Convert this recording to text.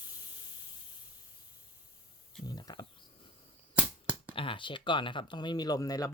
นี่นะครับ เช็คก่อนนะครับ ต้องไม่มีลมในระ